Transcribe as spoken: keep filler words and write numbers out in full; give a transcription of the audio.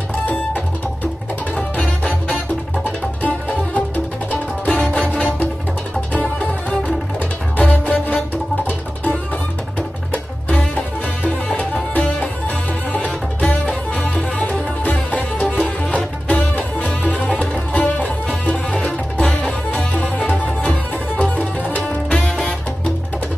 (no speech)